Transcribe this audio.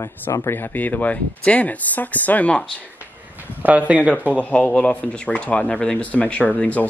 So I'm pretty happy either way. Damn, it sucks so much. I think I'm gonna pull the whole lot off and just retighten everything just to make sure everything's all